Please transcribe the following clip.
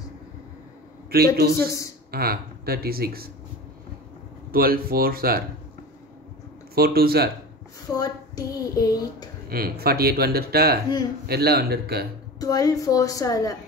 3 2 36. 36. 12 4 are 4 2 are 48. 48 வந்துருட்டா? எல்லாம் வந்திருக்கு. 12 4 are.